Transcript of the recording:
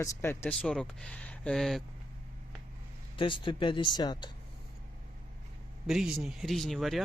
Т25, Т40, Т-150. Різні, різні варіанти.